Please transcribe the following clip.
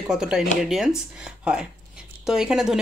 কতটা ইনগ্রেডিয়েন্টস হয়। তো এখানে ধনে